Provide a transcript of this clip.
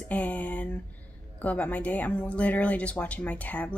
And go about my day. I'm literally just watching my tablet.